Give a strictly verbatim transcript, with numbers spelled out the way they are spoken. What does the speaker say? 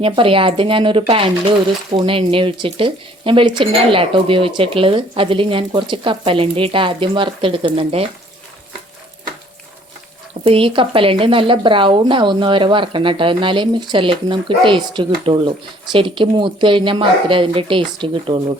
ഞാൻ പറയാം, ആദ്യം ഞാനൊരു പാനിൽ ഒരു സ്പൂൺ എണ്ണ ഒഴിച്ചിട്ട്, ഞാൻ വെളിച്ചെണ്ണ അല്ല കേട്ടോ ഉപയോഗിച്ചിട്ടുള്ളത്, അതിൽ ഞാൻ കുറച്ച് കപ്പലണ്ടി ഇട്ട് ആദ്യം വറുത്തെടുക്കുന്നുണ്ട്. അപ്പോൾ ഈ കപ്പലണ്ടി നല്ല ബ്രൗൺ ആവുന്നവരെ വറക്കണം കേട്ടോ, എന്നാലേ മിക്സറിലേക്ക് നമുക്ക് ടേസ്റ്റ് കിട്ടുള്ളൂ. ശരിക്കും മൂത്ത് കഴിഞ്ഞാൽ മാത്രമേ അതിന്റെ ടേസ്റ്റ് കിട്ടുള്ളൂ.